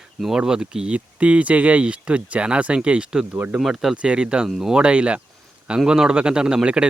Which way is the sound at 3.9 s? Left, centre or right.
Right.